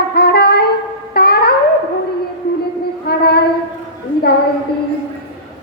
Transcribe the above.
হারায় তারাও ভরিয়ে তুলেছে সারায় হৃদয়।